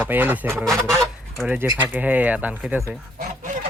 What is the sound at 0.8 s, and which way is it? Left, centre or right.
Goose, right.